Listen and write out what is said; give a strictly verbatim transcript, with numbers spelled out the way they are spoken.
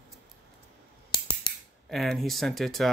And he sent it uh,